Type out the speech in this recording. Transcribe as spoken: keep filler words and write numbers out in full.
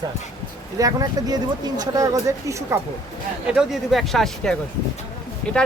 এই যে এখন একটা দিয়ে দিব তিনশো টাকা গজের টিস্যু কাপড়, এটাও দিয়ে দিব একশো আশি টাকা গজ। এটা।